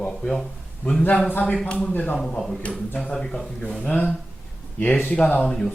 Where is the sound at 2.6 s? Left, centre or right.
Left.